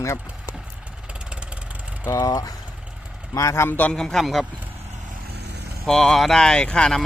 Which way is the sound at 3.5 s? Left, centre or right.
Left.